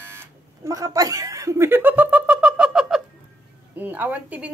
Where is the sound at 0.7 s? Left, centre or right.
Right.